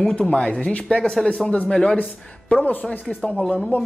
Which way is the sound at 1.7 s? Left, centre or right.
Centre.